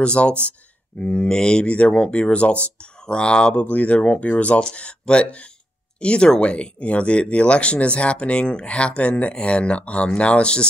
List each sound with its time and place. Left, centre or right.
0.0 s speech: left
3.6 s speech: left